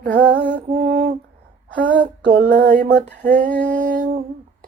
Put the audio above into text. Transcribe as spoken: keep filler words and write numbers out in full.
ฮัก ฮักก็เลยหมดแฮง